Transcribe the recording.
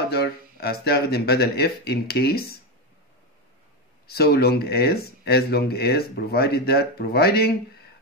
أقدر استخدم بدل if in case، so long as، as long as، provided that، providing.